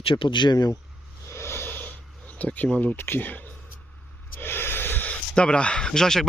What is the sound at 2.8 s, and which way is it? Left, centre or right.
Speech, left.